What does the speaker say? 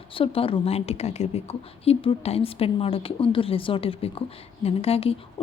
ಸ್ವಲ್ಪ ರೊಮ್ಯಾಂಟಿಕ್ ಆಗಿರಬೇಕು. ಇಬ್ಬರು ಟೈಮ್ ಸ್ಪೆಂಡ್ ಮಾಡೋಕ್ಕೆ ಒಂದು ರೆಸಾರ್ಟ್ ಇರಬೇಕು. ನನಗಾಗಿ.